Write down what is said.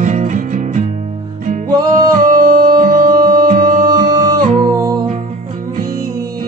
Whoa, me.